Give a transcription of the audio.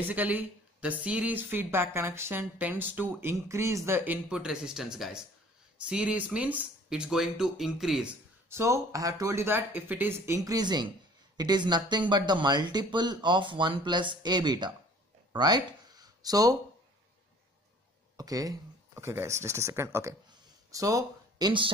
Basically, the series feedback connection tends to increase the input resistance, guys. Series means it's going to increase. So I have told you that if it is increasing, it is nothing but the multiple of 1 plus A beta, right? So, okay guys, just a second. Okay, so in